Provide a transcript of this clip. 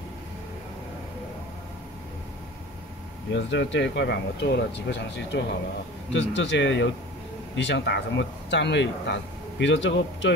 比如这一块板，我做了几个程序做好了啊，这些有你想打什么站位打，比如说这。